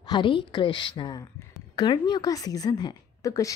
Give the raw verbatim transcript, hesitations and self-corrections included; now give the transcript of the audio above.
हरे कृष्णा। गर्मियों का सीज़न है तो कुछ।